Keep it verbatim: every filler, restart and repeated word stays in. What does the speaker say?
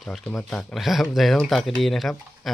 จอดก็มาตักนะครับ แต่ต้องตักดีนะครับ